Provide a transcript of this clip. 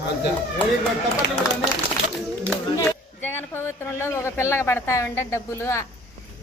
జగన్ ప్రభుత్వంలో ఒక పిల్లగా పడతా ఉండే డబ్బులు.